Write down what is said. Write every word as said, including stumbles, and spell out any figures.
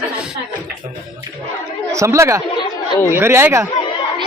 संपलं का? घरी आहे का?